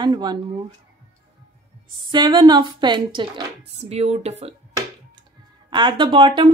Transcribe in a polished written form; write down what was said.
And one more. Seven of Pentacles. Beautiful. At the bottom.